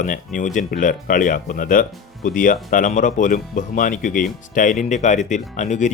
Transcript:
New gen പിള്ളേർ കളിയാക്കുന്നത്. പുതിയ തലമുറ പോലും ബഹുമാനിക്കുകയും സ്റ്റൈലിന്റെ കാര്യത്തിൽ.